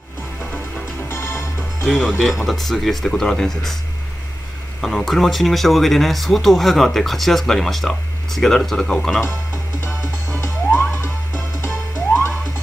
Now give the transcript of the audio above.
というので、また続きです。デコトラ伝説。車チューニングしたおかげでね、相当速くなって勝ちやすくなりました。次は誰と戦おうかな。